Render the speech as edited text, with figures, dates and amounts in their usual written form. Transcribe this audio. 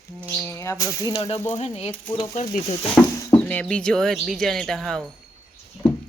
ને આપણો ઘીનો ડબ્બો હે ને એક પૂરો કરી દીધો હતો ને બીજો હે, બીજાને તો હાવ.